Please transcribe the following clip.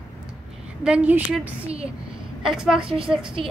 Then you should see Xbox 360,